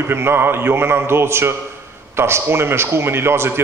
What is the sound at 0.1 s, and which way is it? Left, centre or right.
A man's voice, right.